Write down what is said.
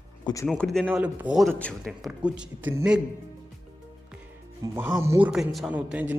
कुछ नौकरी देने वाले बहुत अच्छे होते हैं, पर कुछ इतने महामूर्ख इंसान होते हैं जिन।